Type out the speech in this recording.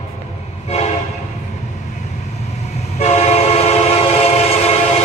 (no speech)